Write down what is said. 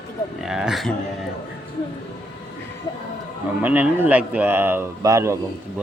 મને નથી લાગતું આ 12 વાગ્યા સુધી.